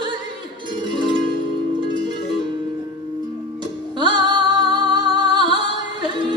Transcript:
Ay.